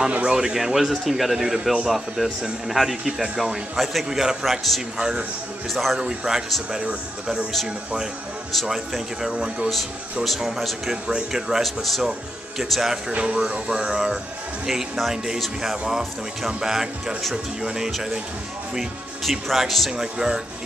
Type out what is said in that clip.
On the road again, what does this team got to do to build off of this, and how do you keep that going? I think we got to practice even harder, because the harder we practice, the better we seem to play. So I think if everyone goes home, has a good break, good rest, but still gets after it over our 8-9 days we have off, then we come back, got a trip to UNH. I think if we keep practicing like we are.